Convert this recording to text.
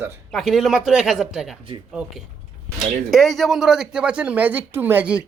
পাখি নিলে মাত্র 1000 টাকা। জি। ওকে। এই যে বন্ধুরা দেখতে পাচ্ছেন magic two magic.